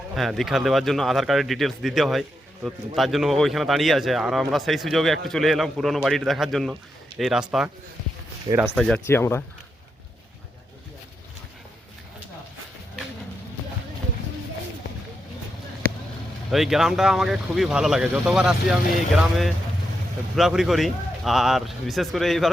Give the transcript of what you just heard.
হ্যাঁ, দীক্ষা দেওয়ার জন্য আধার কার্ডের ডিটেলস দিতে হয়, তো তার জন্য ও ওইখানে দাঁড়িয়ে আছে। আর আমরা সেই সুযোগে একটু চলে এলাম পুরনো বাড়িটা দেখার জন্য। এই রাস্তায় যাচ্ছি আমরা। এই গ্রামটা আমাকে খুবই ভালো লাগে, যতবার আসি আমি এই গ্রামে ঘোরাঘুরি করি। আর বিশেষ করে এইবার।